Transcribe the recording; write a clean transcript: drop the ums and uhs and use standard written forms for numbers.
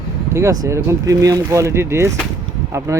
ঠিক আছে? এরকম premium quality dress আপনারা।